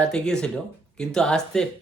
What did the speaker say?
গিয়েছিল, কিন্তু আসতে।